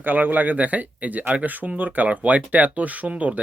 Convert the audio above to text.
কালারগুলো আগে দেখাই। এই যে আরেকটা সুন্দর কালার, হোয়াইটটা এত সুন্দর।